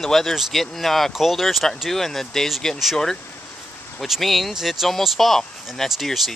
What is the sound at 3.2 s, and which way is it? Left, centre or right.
Vehicle, left.